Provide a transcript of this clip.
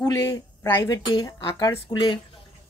স্কুলে, প্রাইভেটে, আঁকার স্কুলে।